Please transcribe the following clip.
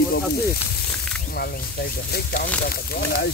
معلم سيد حريك عندك.